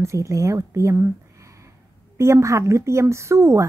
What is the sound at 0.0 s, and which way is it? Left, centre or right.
A woman's voice, right.